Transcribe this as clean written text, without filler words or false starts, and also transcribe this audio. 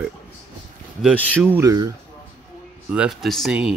The shooter left the scene.